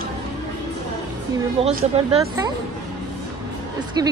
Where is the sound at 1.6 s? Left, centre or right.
Right.